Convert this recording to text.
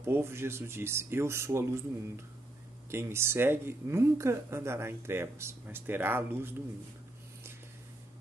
Povo, Jesus disse: Eu sou a luz do mundo. Quem me segue nunca andará em trevas, mas terá a luz do mundo.